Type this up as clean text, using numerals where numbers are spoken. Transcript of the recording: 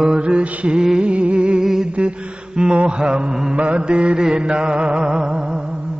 মুর্শিদ মুহাম্মাদের নাম।